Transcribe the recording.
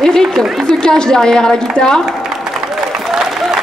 Eric qui se cache derrière la guitare.